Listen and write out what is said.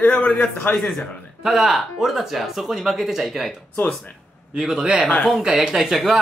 選ばれるやつってハイセンスやからね。ただ、俺たちはそこに負けてちゃいけないと。そうですね。いうことで、まあ今回やりたい企画は、